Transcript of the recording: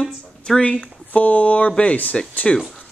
3, 4, basic. 2.